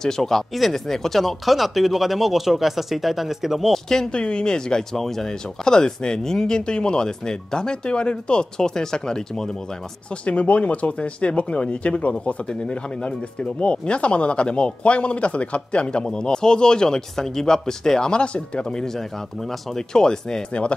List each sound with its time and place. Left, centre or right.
0.0 s speech: centre
3.7 s speech: centre
4.1 s speech: left
10.2 s speech: left; by 20.4 s centre